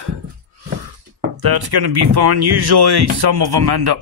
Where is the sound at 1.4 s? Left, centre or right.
Right.